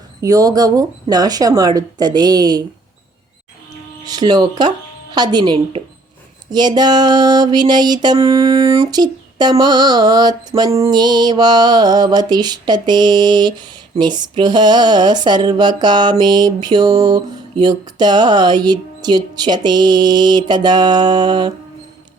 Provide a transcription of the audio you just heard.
ಯೋಗವು ನಾಶ ಮಾಡುತ್ತದೆ. ಶ್ಲೋಕ 18. ಯದಾ ವಿನಯಿತಂ ಚಿತ್ತಮಾತ್ಮನ್ಯೇವಾವತಿಷ್ಠತೆ ನಿಸ್ಪೃಹ ಸರ್ವಕಾಮೇಭ್ಯೋ ಯುಕ್ತ ಇತ್ಯುಚ್ಯತೆ ತದಾ.